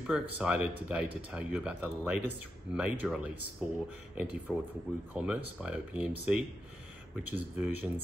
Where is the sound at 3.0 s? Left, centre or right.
Centre.